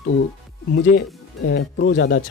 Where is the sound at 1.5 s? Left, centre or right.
Left.